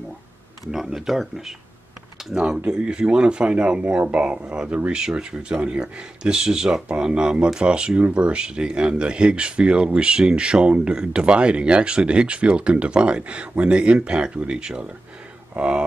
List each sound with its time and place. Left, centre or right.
0.7 s speech: centre
2.3 s speech: centre